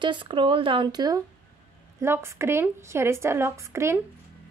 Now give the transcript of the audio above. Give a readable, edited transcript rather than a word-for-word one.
To scroll down to lock screen. Here is the lock screen.